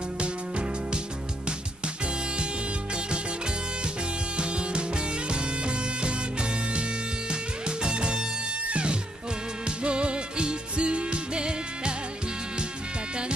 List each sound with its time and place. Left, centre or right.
4.4 s music: right
7.2 s music: right